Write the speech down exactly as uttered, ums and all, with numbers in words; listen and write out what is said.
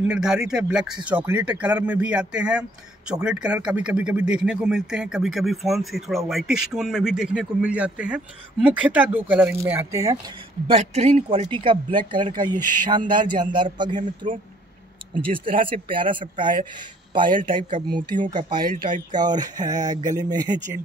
निर्धारित है। ब्लैक से चॉकलेट कलर में भी आते हैं, चॉकलेट कलर कभी कभी कभी देखने को मिलते हैं, कभी कभी फॉन से थोड़ा वाइटिश टोन में भी देखने को मिल जाते हैं। मुख्यतः दो कलर इनमें आते हैं। बेहतरीन क्वालिटी का ब्लैक कलर का ये शानदार जानदार पग है मित्रों। जिस तरह से प्यारा सा पायल पायल टाइप का, मोतियों का पायल टाइप का और गले में चेन।